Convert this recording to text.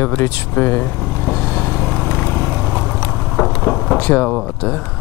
Bridge पे, क्या बात है।